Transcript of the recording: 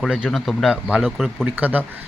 সকলের জন্য তোমরা ভালো করে পরীক্ষা দাও।